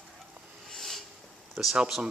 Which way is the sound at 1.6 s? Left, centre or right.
Right.